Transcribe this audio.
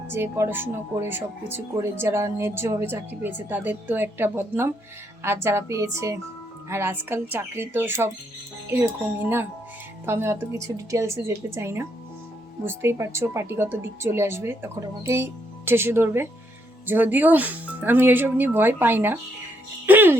যে পড়াশোনা করে সব কিছু করে যারা ন্যায্যভাবে চাকরি পেয়েছে তাদের তো একটা বদনাম, আর যারা পেয়েছে, আর আজকাল চাকরি তো সব এরকমই না। তো আমি অত কিছু ডিটেলসে যেতে চাই না, বুঝতেই পারছো পার্টিগত দিক চলে আসবে, তখন আমাকেই ঠেসে ধরবে। যদিও আমি এসব নিয়ে ভয় পাই না।